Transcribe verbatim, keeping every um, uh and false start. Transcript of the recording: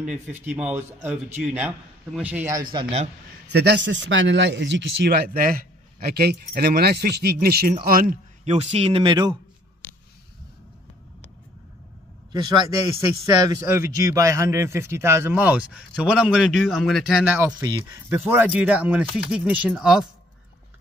hundred fifty miles overdue now. I'm gonna show you how it's done now. So that's the spanner light, as you can see right there. Okay, and then when I switch the ignition on, you'll see in the middle, just right there, it says service overdue by a hundred fifty thousand miles. So what I'm gonna do, I'm gonna turn that off for you. Before I do that, I'm gonna switch the ignition off.